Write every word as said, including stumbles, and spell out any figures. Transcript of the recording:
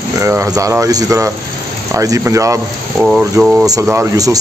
हज़ारा, इसी तरह आई जी पंजाब और जो सरदार यूसुफ।